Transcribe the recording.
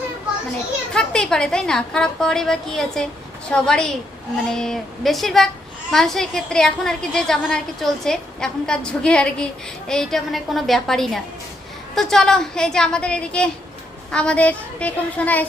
মানে থাকতেই পারে, তাই না? খারাপ পাওয়ারই বা কী আছে, সবারই মানে বেশিরভাগ মানুষের ক্ষেত্রে এখন আর কি যে জামানা আর কি চলছে এখনকার যুগে আর কি, এইটা মানে কোনো ব্যাপারই না। তো চলো, এই যে আমাদের এদিকে আমাদের পেখম সোনা।